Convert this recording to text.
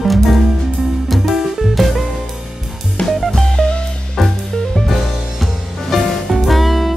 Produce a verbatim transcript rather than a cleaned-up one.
(no speech)